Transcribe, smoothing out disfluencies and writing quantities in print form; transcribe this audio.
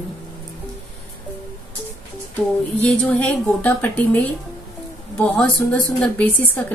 तो ये जो है गोटा पट्टी में बहुत सुंदर सुंदर बेसिस का।